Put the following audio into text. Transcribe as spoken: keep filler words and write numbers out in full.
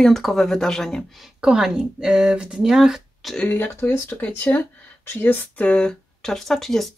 Wyjątkowe wydarzenie. Kochani, w dniach, jak to jest, czekajcie, trzydziestego czerwca, trzydziestego.